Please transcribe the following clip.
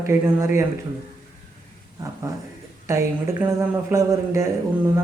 കറക്റ്റായിട്ടൊന്നും അറിയാൻ പറ്റുള്ളൂ. അപ്പം ടൈം എടുക്കണത് നമ്മൾ ഫ്ലവറിന്റെ ഒന്ന്.